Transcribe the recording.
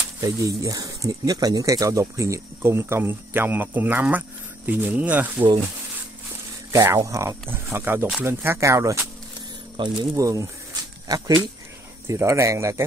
Tại vì nhất là những cây cạo đục thì cùng trồng mà cùng năm á, thì những vườn cạo họ cạo đục lên khá cao rồi. Còn những vườn áp khí thì rõ ràng là cái.